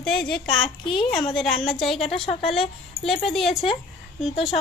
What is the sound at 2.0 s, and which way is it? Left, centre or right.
Speech, left.